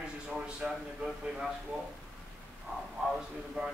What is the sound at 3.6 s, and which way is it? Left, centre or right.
Speech, right.